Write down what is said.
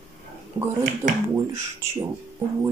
Гораздо больше, чем у.